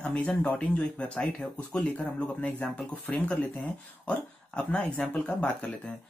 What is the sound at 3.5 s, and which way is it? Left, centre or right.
Speech, centre.